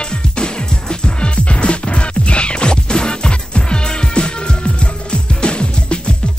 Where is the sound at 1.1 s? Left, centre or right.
Left.